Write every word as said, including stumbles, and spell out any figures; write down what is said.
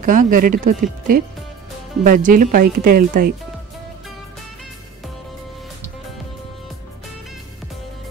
గరిటెతో తిప్పితే బజ్జీలు పైకి తేలుతాయి.